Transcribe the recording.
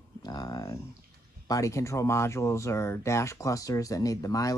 Body control modules or dash clusters that need the mileage.